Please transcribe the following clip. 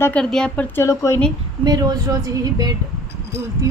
कर दिया, पर चलो कोई नहीं, मैं रोज़ रोज़ ही बेड धुलती हूँ।